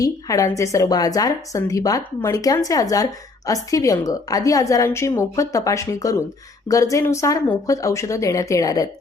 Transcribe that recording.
हाडांचे सर्व आजार, संधिवात, मणक्यांचे आजार, अस्थिव्यंग आदी आजारांची मोफत तपासणी करून गरजेनुसार मोफत औषधं देण्यात येणार आहेत.